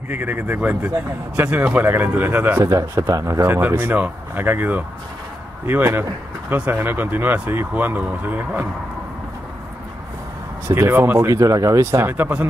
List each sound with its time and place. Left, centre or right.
0.1 s speech: right
1.9 s speech: right
2.6 s speech: right
3.4 s speech: right
10.7 s speech: right
11.1 s speech: right